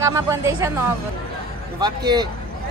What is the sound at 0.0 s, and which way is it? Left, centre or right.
Speech, centre.